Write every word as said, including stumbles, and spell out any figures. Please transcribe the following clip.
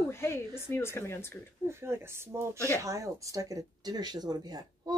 Hey, this needle's coming unscrewed. I feel like a small Okay. child stuck at a dinner she doesn't want to be at.